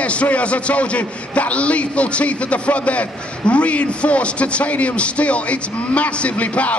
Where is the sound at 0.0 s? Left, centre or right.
Left.